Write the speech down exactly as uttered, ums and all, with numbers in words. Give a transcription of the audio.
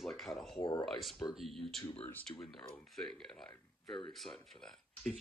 Like kind of horror icebergy YouTubers doing their own thing, and I'm very excited for that. If